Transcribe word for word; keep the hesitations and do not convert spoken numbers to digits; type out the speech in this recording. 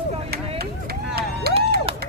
Spell your name?